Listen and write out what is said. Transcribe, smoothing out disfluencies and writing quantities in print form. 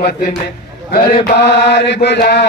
ने दरबार बुला।